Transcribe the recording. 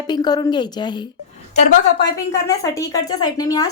Piping करून घ्यायची आहे. तर बघा, पायपिंग करण्यासाठी इकडच्या साईडने मी.